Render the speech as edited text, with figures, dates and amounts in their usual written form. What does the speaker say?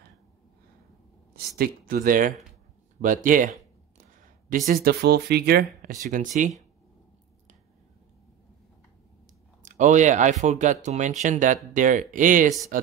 stick to there. But yeah, this is the full figure, as you can see. Oh yeah, I forgot to mention that there is a